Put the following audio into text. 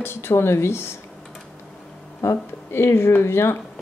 Petit tournevis. Hop, et je viens